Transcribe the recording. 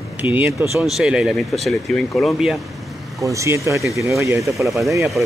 511 el aislamiento selectivo en Colombia, con 179 fallecimientos por la pandemia.